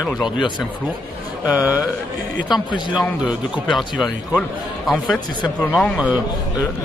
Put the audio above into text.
Aujourd'hui à Saint-Flour. Étant président de coopérative agricole, en fait, c'est simplement